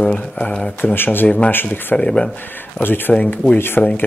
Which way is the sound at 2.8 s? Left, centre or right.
Left.